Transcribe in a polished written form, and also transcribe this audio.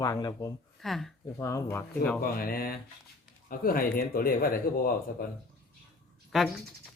วางแล้วผม ค่ะ คือพอมาบอกคือเรา กล้องไงแน่เอาคือให้เห็นตัวเลขว่าแต่คือบ่เว้าซะก่อน ก็